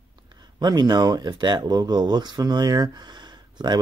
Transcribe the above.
Let me know if that logo looks familiar. I